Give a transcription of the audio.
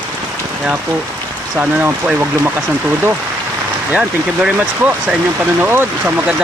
Kaya po, sana naman po ay wag lumakas ng todo. Ayan, thank you very much po sa inyong panonood. Isang magandang